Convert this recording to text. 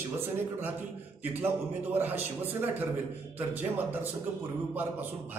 शिवसेनेकडे राहतील, तिथला उमेदवार हा शिवसेना ठरवेल. तर जे मतदारसंघ पूर्वीपारपासून.